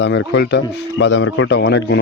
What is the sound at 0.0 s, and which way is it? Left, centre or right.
Speech, left.